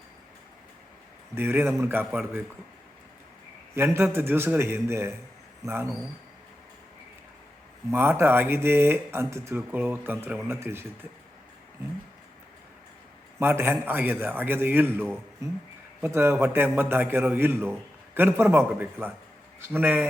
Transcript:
ದೇವರೇ ನಮ್ಮನ್ನು ಕಾಪಾಡಬೇಕು. 8-10 ದಿವಸಗಳ ಹಿಂದೆ ನಾನು ಮಾಟ ಆಗಿದೆ ಅಂತ ತಿಳ್ಕೊಳ್ಳೋ ತಂತ್ರವನ್ನು ತಿಳಿಸಿದ್ದೆ. ಮಾಟ ಹೆಂಗೆ ಆಗ್ಯದ, ಆಗ್ಯದ ಇಲ್ಲೋ, ಮತ್ತು ಹೊಟ್ಟೆ ಮದ್ದು ಹಾಕ್ಯಾರೋ ಇಲ್ಲೋ, ಕನ್ಫರ್ಮ್ ಆಗ್ಬೇಕಲ್ಲ ಸುಮ್ಮನೆ.